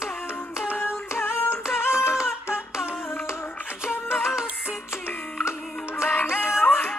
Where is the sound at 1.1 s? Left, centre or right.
Left.